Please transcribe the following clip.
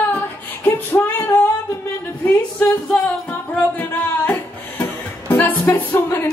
Keep trying hard to mend the pieces of my broken heart. And I spent so many